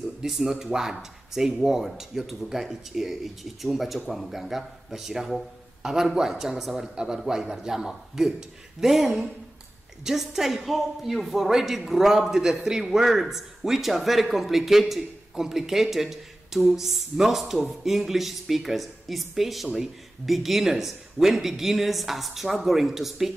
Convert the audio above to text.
This is not word, say ward. Iyo tuvuga icyumba cyo kwa muganga bashyiraho abarwayi cyangwa se abarwayi baryamaho. Good. Then just I hope you've already grabbed the three words which are very complicated to most of English speakers, especially beginners. When beginners are struggling to speak.